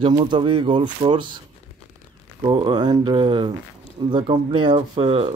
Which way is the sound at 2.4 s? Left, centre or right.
Right.